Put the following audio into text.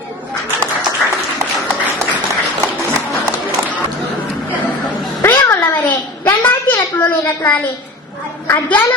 പ്രിയമുള്ളവരെ, 2023-24 അധ്യയന.